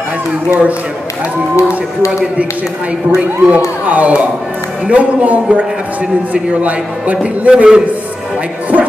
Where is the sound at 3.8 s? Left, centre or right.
Right.